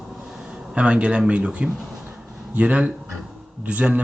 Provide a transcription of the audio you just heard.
Hemen gelen mail okuyayım. Yerel düzenleme.